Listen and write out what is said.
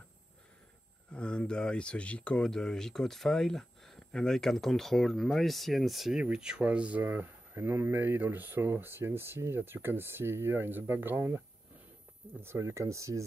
And it's a Gcode file, and I can control my CNC, which was an homemade also CNC that you can see here in the background. So you can see